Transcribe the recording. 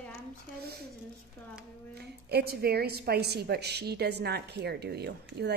I'm scared this is gonna spill everywhere. It's very spicy, but she does not care, do you? You like?